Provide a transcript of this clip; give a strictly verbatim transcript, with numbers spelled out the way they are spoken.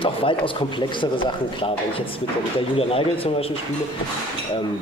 Auch weitaus komplexere Sachen, klar, wenn ich jetzt mit der, mit der Julia Neigel zum Beispiel spiele, ähm,